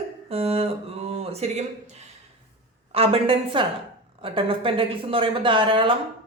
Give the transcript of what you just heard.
ശരിക്കും അബണ്ടൻസ് ആണ്. Ten of pentacles എന്ന് പറയുമ്പോൾ ധാരാളം.